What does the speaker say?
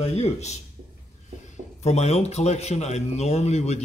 I use. For my own collection, I normally would